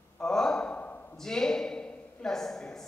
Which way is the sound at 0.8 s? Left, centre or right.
Left.